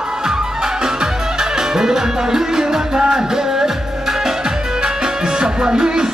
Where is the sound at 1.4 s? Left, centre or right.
Centre.